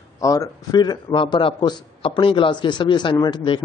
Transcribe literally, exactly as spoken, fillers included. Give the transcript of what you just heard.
और फिर वहाँ पर आपको अपनी क्लास के सभी असाइनमेंट देखने।